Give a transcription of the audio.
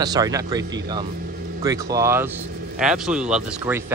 Sorry, not gray feet, gray claws. I absolutely love this gray.